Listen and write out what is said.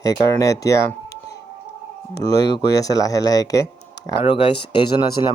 সেইকাৰণে এতিয়া লৈ গৈ আছে লাহে লাহেকৈ। আৰু গাইজ, এইজন আছিল।